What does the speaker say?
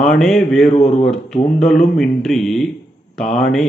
தானே வேறொருவர் தூண்டலும் இன்றி தானே.